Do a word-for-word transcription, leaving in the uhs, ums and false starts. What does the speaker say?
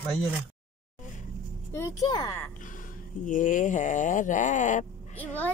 ये क्या? ये है रैप।